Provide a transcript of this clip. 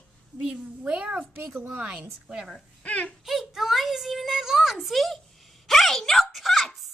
Beware of big lines. Whatever. Hey, the line isn't even that long, see? Hey, no cuts!